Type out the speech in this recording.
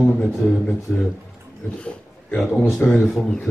Met het ondersteunen van het.